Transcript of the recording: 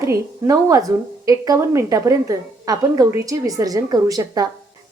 रात्री 9 वाजून 51 मिनिटापर्यंत आपण गौरीचे विसर्जन करू शकता.